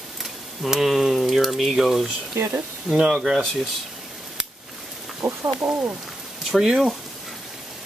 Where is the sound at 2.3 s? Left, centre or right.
Right.